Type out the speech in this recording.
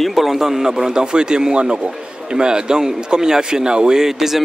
Nin balontan ninnu na, balontan foyi tɛ yen mun ka nɔgɔ, i m'a ye. Donc comme n y'a f'i ɲɛna, o ye deuxième.